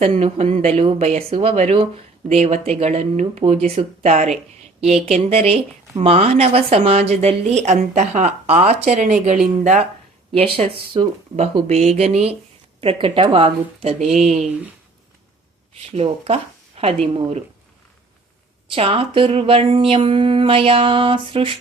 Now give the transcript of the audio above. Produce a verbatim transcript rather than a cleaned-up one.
ಹೊಂದಲು ಬಯಸುವವರು ದೇವತೆಗಳನ್ನು ಪೂಜಿಸುತ್ತಾರೆ. ಏಕೆಂದರೆ ಮಾನವ ಸಮಾಜದಲ್ಲಿ ಅಂತಹ ಆಚರಣೆಗಳಿಂದ ಯಶಸ್ಸು ಬಹುಬೇಗನೆ ಪ್ರಕಟವಾಗುತ್ತದೆ. ಶ್ಲೋಕ ಹದಿಮೂರು. ಚಾತುರ್ವರ್ಣ್ಯಂ ಮಯಾ.